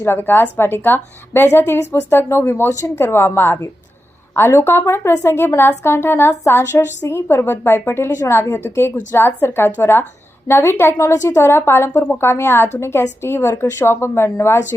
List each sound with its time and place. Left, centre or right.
0.0 s a woman's voice: left
10.9 s a woman's voice: left